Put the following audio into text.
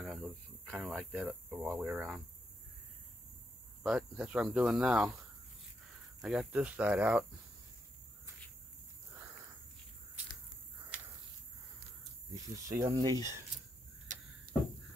It was kind of like that all the way around. But that's what I'm doing now. I got this side out. You can see on these.